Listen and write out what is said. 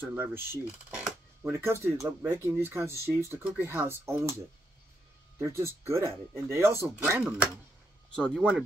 Lever sheath. When it comes to making these kinds of sheaths, the Kukri House owns it. They're just good at it. And they also brand them now. So if you want to